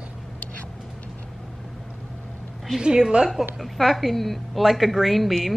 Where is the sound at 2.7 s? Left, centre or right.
Right.